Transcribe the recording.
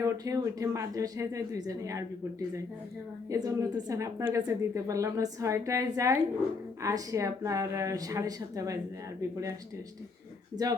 উঠে উঠে মাদ্রাসায় যায়, দুইজনে আরবি পড়তে যায়। এজন্য তো স্যার আপনার কাছে দিতে পারলাম না। 6টায় যাই, আসে আপনার 7:30 বাজে আরবি পড়ে আসতে আসতে। যখন।